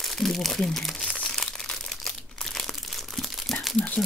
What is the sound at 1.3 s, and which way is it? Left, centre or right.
Crumpling, centre.